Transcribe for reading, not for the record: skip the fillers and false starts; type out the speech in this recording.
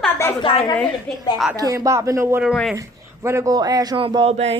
My best guys. I did a big mess. I can't bop in the water rain. Ready to go ash on ball bang.